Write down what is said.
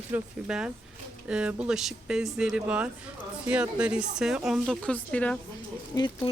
Mikrofiber bulaşık bezleri var. Fiyatları ise 19 lira. Evet.